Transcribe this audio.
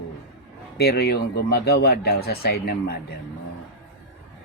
Pero yung gumagawa daw sa side ng mother mo.